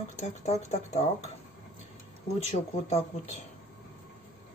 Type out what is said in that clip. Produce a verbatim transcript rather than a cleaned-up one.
Так, так, так, так, так. Лучок вот так вот.